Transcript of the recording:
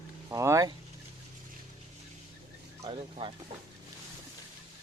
ถอย ถอยลูกถอย